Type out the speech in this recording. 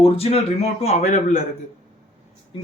Original ரிமோட்டும் அவைலபிளாக இருக்குது.